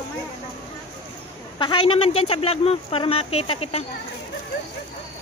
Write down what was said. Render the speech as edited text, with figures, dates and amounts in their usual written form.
Pahay naman dyan sa vlog mo para makita kita.